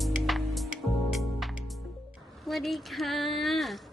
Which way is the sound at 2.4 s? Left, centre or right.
Centre.